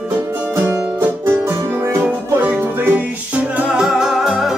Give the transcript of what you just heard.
No meu peito deixar.